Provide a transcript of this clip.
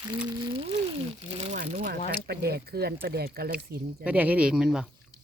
นัวนัวค่ะปลาแดกเขื่อนปลาแดกกาฬสินธุ์จ้ะ ปลาแดกเฮ็ดเองแมันบ่